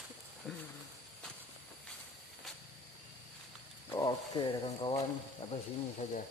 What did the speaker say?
Okey, kawan-kawan, sampai sini saja.